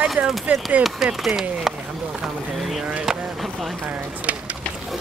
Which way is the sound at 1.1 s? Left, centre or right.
Centre.